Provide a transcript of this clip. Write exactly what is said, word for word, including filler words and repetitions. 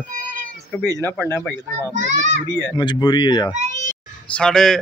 इसको भेजना पड़ना है भाई उधर, वहाँ पे मजबूरी है। मजबूरी है यार। साढ़े।